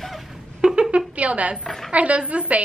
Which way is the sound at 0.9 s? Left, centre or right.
Right.